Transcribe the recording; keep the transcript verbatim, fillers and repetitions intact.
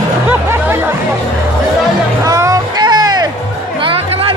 Okay! Mga kalan.